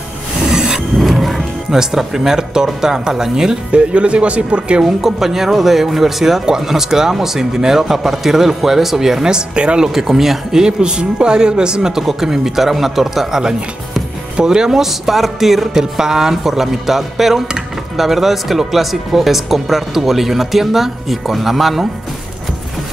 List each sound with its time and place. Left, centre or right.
0.5 s rub: centre
0.9 s music: centre
1.8 s speech: centre
3.7 s speech: right
4.8 s speech: centre
9.9 s speech: centre
10.6 s speech: right
14.3 s speech: centre
15.7 s speech: centre